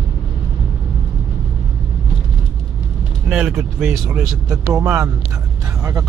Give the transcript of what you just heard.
45 oli sitten tuo Mäntä, että aika.